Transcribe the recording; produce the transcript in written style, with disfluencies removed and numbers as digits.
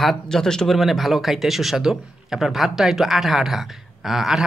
ভাত যথেষ্ট পরিমাণে ভালো, খাইতে সুস্বাদু। আপনার ভাতটা একটু আঠা আঠা আঠা।